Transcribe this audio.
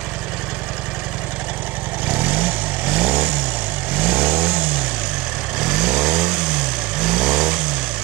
(no speech)